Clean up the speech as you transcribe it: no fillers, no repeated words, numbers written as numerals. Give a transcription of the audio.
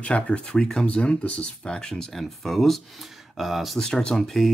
Chapter 3 comes in. This is Factions and Foes. So this starts on page